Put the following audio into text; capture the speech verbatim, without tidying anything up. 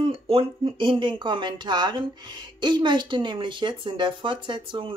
Unten in den Kommentaren. Ich möchte nämlich jetzt in der Fortsetzung